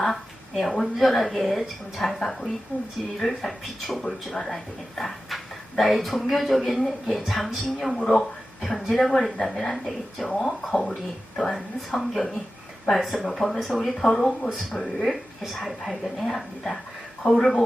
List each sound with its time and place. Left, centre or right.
0.0 s speech: centre
9.7 s speech: centre